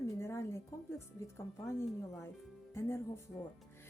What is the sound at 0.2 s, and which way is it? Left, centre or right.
Music, left.